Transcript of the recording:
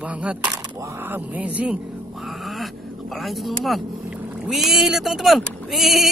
Banget. Wah, amazing. Wah, apalagi itu teman-teman. Wih, lihat teman-teman. Wih.